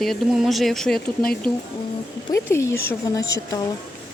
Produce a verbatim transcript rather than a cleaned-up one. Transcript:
Я думаю, може, якщо я тут знайду, купити її, щоб вона читала.